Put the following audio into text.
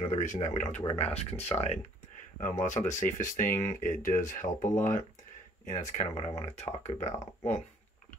Another reason that we don't have to wear masks inside. While it's not the safest thing, it does help a lot, and that's kind of what I want to talk about. Well,